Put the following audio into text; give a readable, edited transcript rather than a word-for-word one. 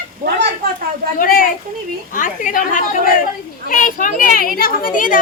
বলার কথা। জোরে। আজ থেকে যখন ভাত খাবে, এই সঙ্গে এটা সঙ্গে দিয়ে দাও।